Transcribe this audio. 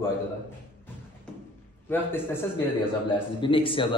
Qaydada. Və yaxud da istəsəz belə də yaza bilərsiniz. Birini x yaza.